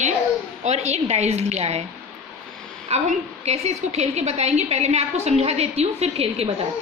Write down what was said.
और एक डाइस लिया है। अब हम कैसे इसको खेल के बताएंगे, पहले मैं आपको समझा देती हूँ, फिर खेल के बताती हूँ।